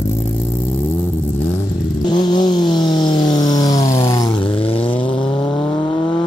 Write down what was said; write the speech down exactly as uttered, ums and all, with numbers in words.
(no speech)